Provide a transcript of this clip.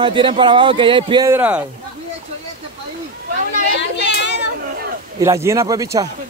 No se tiren para abajo que ya hay piedras. ¿Y la llena, pues, bicha?